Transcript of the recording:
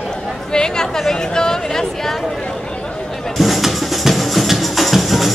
Venga, hasta luego, gracias.